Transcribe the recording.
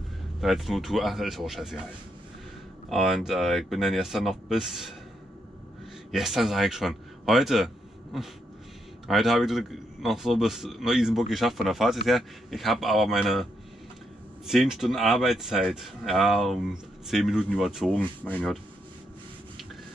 13 Uhr Tour, ach, das ist auch scheißegal. Und ich bin dann gestern noch bis... Gestern sage ich schon, heute. Heute habe ich das noch so bis Neu-Isenburg geschafft von der Fahrzeit her. Ich habe aber meine 10 Stunden Arbeitszeit, ja, um 10 Minuten überzogen, mein Gott.